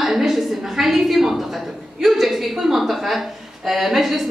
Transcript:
المجلس المحلي في منطقتك. يوجد في كل منطقة مجلس.